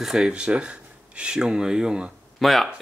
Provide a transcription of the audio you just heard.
Gegeven zeg. Jongen, jongen. Maar ja,